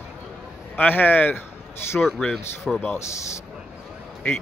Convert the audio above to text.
I had short ribs for about 8